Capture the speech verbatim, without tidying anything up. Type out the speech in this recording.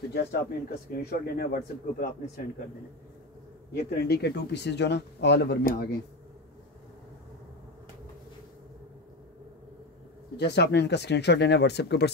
तो जस्ट आपने इनका स्क्रीनशॉट लेना है, व्हाट्सएप के ऊपर आपने सेंड कर देना है। ये करंडी के टू पीसेस जो ना ऑल ओवर में आ गए। तो जस्ट आपने इनका स्क्रीनशॉट लेना है, व्हाट्सएप के ऊपर।